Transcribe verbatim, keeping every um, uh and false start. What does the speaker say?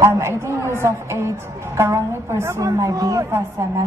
I'm eighteen years of age, currently pursuing my B A first semester.